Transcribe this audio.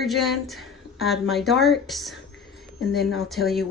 Add my darks, and then I'll tell you.